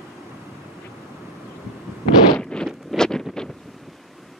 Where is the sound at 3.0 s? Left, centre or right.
Centre.